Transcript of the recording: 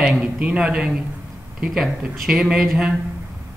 आएंगी? 3 आ जाएंगी, ठीक है। तो 6 मेज हैं।